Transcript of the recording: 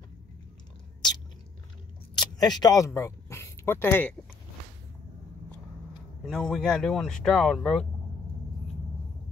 That straw's broke. What the heck? You know what we gotta do when the straw's broke?